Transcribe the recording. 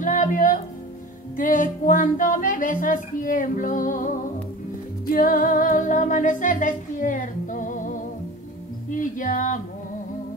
Labios que cuando me besas tiemblo, y al amanecer despierto y llamo.